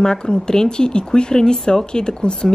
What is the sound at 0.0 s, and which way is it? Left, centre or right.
Speech, left.